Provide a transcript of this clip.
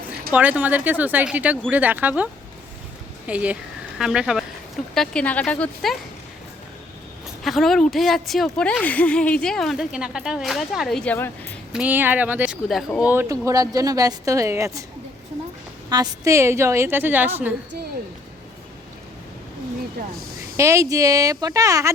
পরে তোমাদেরকে সোসাইটিটা ঘুরে দেখাবো। এই যে আমরা সবাই টুকটাক কেনাকাটা করতে এখন আবার উঠে যাচ্ছি ওপরে। এই যে আমাদের কেনাকাটা হয়ে গেছে। আর ওই যে আমার মেয়ে আর আমাদের দেখো, ও একটু ঘোরার জন্য ব্যস্ত হয়ে গেছে। আসতে এই যে এর কাছে যাস না। এই যে পটা হাত।